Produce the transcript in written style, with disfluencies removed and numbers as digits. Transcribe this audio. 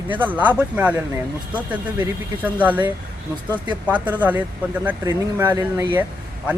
योजनेचा लाभच मिळालेला नाही. नुसतंच त्यांचं व्हेरिफिकेशन झालं आहे, नुसतंच ते पात्र झालेत, पण त्यांना ट्रेनिंग मिळालेलं नाही आहे. आणि